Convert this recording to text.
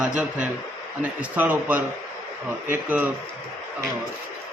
હાજર થયેલ અને સ્થળ ઉપર એક.